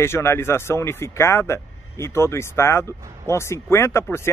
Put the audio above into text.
Regionalização unificada em todo o estado, com 50%